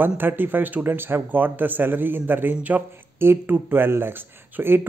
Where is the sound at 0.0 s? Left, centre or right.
Right.